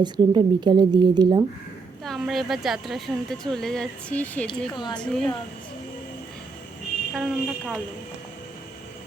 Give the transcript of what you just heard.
আইসক্রিমটা বিকালে দিয়ে দিলাম। তো আমরা এবার যাত্রা শুনতে চলে যাচ্ছি সেজে গুজে, কারণ আমরা কালো।